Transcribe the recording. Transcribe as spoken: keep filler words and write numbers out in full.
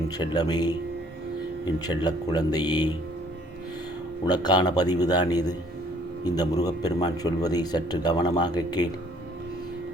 செல்லமே, என் செல்லக் குழந்தையே, உனக்கான பதிவுதான் இது. இந்த முருகப்பெருமான் சொல்வதை சற்று கவனமாக கேள்.